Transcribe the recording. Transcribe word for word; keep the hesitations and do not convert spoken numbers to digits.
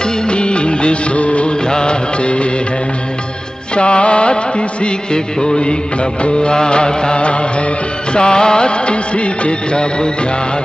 नींद सो जाते हैं। साथ किसी के कोई कब आता है, साथ किसी के कब जाता।